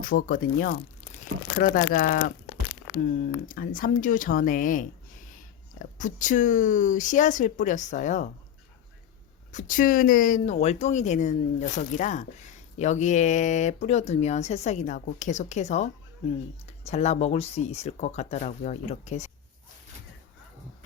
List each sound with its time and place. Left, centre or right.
0.0 s speech: left
3.5 s speech: left
9.5 s speech: left